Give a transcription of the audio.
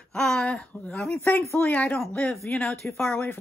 I mean, thankfully I don't live, you know, too far away from